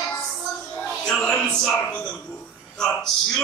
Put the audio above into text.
يلا المس شعرك وانت بتقول. Touch.